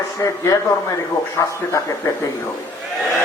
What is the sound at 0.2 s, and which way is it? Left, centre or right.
A man's voice, left.